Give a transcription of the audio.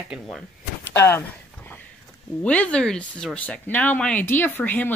Second one. Withered Scizorsect. Now, my idea for him